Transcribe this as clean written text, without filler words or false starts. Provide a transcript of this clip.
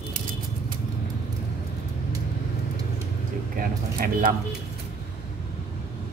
Chiều cao nó khoảng 25.